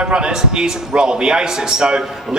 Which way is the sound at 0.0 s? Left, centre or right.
Centre.